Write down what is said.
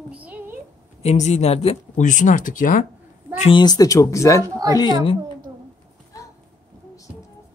Emziği nerede? Uyusun artık ya. Künyesi de çok güzel Aliye'nin.